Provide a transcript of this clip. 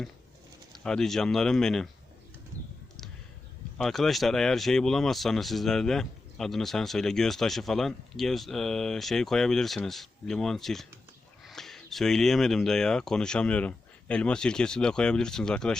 Hadi canlarım benim. Arkadaşlar eğer şeyi bulamazsanız sizler de adını sen söyle, göz taşı falan şeyi koyabilirsiniz. Limon sir. Söyleyemedim de ya, konuşamıyorum. Elma sirkesi de koyabilirsiniz arkadaşlar.